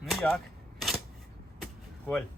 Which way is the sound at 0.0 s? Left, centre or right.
Centre.